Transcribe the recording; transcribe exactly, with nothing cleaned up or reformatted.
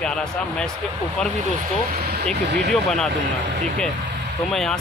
प्यारा सा। मैं इसके ऊपर भी दोस्तों एक वीडियो बना दूंगा, ठीक है। तो मैं यहाँ।